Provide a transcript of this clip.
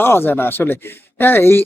পাওয়া যায় না আসলে। হ্যাঁ, এই।